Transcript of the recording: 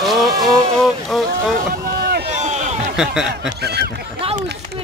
Oh, oh, oh, oh, oh.